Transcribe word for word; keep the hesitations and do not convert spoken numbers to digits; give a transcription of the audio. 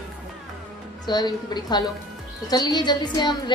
Soybean की बड़ी खा लो। तो चलिए जल्दी से हम।